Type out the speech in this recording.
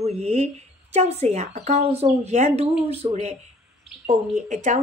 တို့ရေ ကြောက်စရာအကောင်းဆုံးရန်သူဆိုတဲ့ ပုံပြင်အကြောင်း။